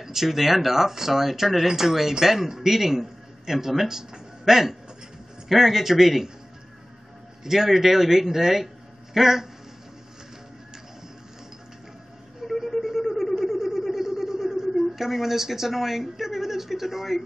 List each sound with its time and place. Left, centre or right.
0.0 s speech: centre
7.4 s speech: centre
12.4 s a sound: centre